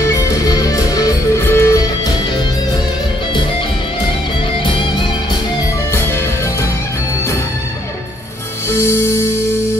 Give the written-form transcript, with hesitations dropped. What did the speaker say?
(no speech)